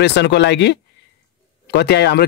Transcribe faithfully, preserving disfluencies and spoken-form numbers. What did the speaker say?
अपरेसनको लागि कति आयो हाम्रो?